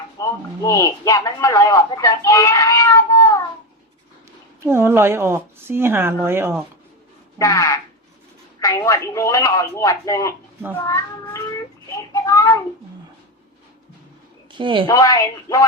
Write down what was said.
นี่อย่ามันมาลอยออกก็จะ เออลอยออก45ลอยออก จ้า หายงวดอีกนึงมันมาออกอีกงวดหนึ่ง เนาะ โอเค นึกว่า